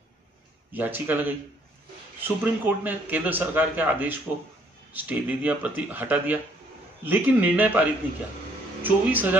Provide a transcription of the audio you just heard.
याचिका लगाई। Supreme court ने केंद्र सरकार के आदेश को स्टे दे दिया, प्रति हटा दिया, लेकिन निर्णय पारित नहीं किया। 24,000।